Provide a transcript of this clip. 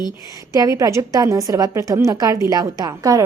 त्यावेळी प्राजक्तानं सर्वात प्रथम नकार दिला होता, कारण.